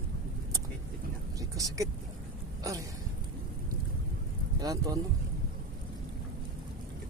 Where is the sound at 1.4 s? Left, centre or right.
Centre.